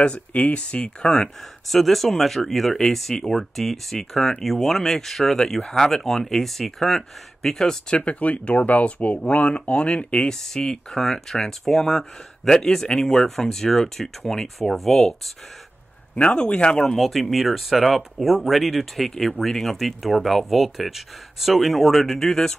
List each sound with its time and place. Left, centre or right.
0.0 s speech: left
1.7 s speech: centre
7.9 s speech: left
10.1 s speech: centre
16.3 s speech: left
16.7 s speech: centre
19.7 s speech: centre